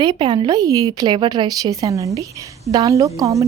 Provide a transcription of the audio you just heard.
అదే ప్యాన్లో ఈ ఫ్లేవర్డ్ రైస్ చేశానండి. దానిలో.